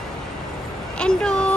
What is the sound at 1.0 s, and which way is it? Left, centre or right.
Speech, centre.